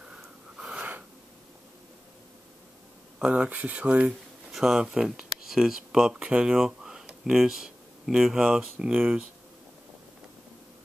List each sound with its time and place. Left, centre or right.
0.1 s wheeze: centre
3.2 s speech: centre
4.5 s speech: centre